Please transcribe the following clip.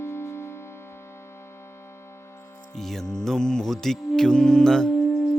എന്നും ഉദിക്കുന്ന.